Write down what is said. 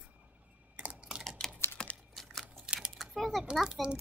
Feels like nothing.